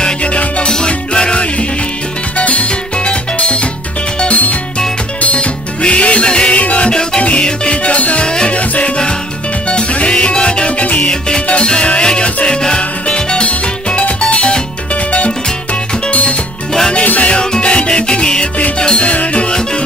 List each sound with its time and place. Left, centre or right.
0.2 s music: left
0.7 s music: left
2.3 s music: left
4.3 s music: left
5.2 s music: left
6.5 s music: left
10.1 s music: left
10.8 s music: left
11.1 s music: left
13.5 s music: left
14.3 s music: left
17.0 s music: left
17.3 s music: left